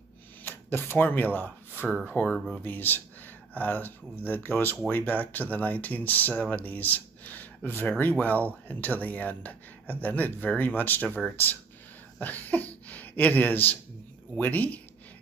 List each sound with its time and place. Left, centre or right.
0.4 s speech: left
2.3 s speech: centre
2.6 s speech: left